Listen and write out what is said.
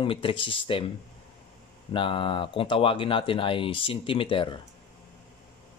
Metric system na kung tawagin natin ay centimeter.